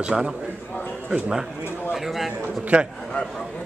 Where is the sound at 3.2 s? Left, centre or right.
Left.